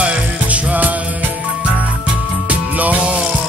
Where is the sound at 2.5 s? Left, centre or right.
Right.